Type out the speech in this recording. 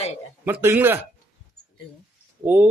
มันตึงเลย ตึง โอ้